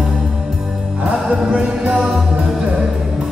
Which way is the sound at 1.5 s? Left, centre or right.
Right.